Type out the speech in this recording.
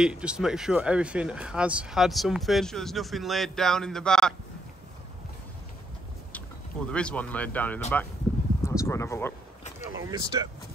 Just to make sure everything has had something. Sure there's nothing laid down in the back. Oh, there is one laid down in the back. Let's go and have a look. Hello, mister.